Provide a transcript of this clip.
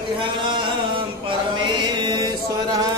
परमेश्वरः।